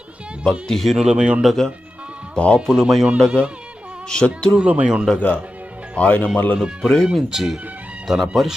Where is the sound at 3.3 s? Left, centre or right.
Right.